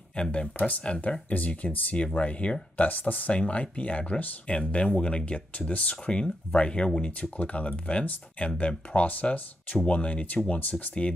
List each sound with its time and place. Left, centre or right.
0.1 s speech: left
0.6 s speech: left
1.3 s speech: left
9.0 s speech: left
10.5 s speech: left